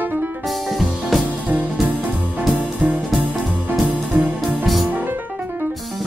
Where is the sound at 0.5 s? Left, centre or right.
Centre.